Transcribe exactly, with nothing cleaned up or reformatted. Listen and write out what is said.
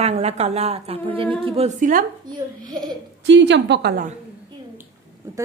বাংলা কলা, তারপর জানি কি বলছিলাম, চিনি চম্পা কলা।